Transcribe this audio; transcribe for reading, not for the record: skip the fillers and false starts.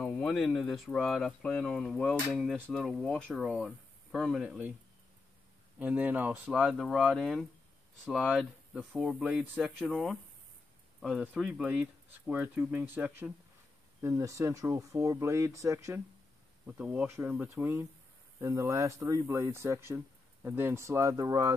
On one end of this rod, I plan on welding this little washer on permanently, and then I'll slide the rod in, slide the 4-blade section on, or the 3-blade square tubing section, then the central 4-blade section with the washer in between, then the last 3-blade section, and then slide the rod.